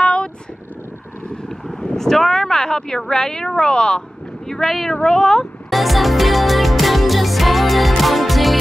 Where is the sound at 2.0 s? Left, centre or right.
Centre.